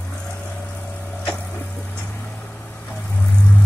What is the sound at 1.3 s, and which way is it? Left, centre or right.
Vehicle, left.